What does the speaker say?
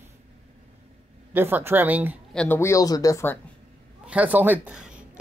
Different trimming, and the wheels are different. That's only.